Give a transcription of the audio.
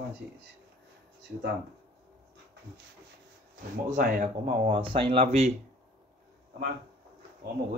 Anh chị sưu tầm. Một mẫu giày có màu xanh lavi các bác, có một.